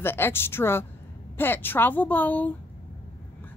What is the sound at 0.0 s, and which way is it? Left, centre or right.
A woman's voice, centre.